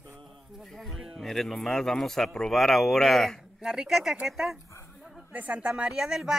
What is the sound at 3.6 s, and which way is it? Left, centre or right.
Speech, centre.